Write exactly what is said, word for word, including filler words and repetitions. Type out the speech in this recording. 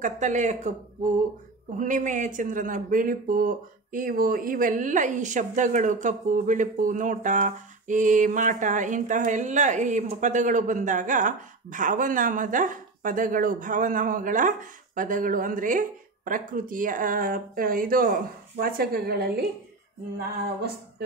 ಕತ್ತಲೆಯ ಕಪ್ಪು, ಹುಣ್ಣಿಮೆಯ ಚಂದ್ರನ ಬಿಳುಪು, ಇವು ಇವೆಲ್ಲ ಈ ಶಬ್ದಗಳು ಕಪ್ಪು, ಬಿಳುಪು, ನೋಟ, ಈ ಮಾಟ, ಇಂತಹ ಎಲ್ಲ ಈ ಪದಗಳು ಬಂದಾಗ ಭಾವನಾಮದ ಪದಗಳು, ಭಾವನಾಮಗಳ ಪದಗಳು ಅಂದರೆ ಪ್ರಕೃತಿಯ ಇದು ವಾಚಕಗಳಲ್ಲಿ ನಾ ವಸ್ತು.